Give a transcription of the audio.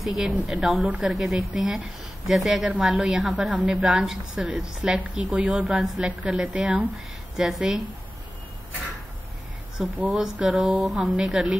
के डाउनलोड करके देखते हैं। जैसे अगर मान लो यहाँ पर हमने ब्रांच सेलेक्ट की, कोई और ब्रांच सेलेक्ट कर लेते हैं हम। जैसे सपोज करो हमने कर ली।